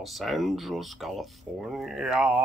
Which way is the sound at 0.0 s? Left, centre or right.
Centre.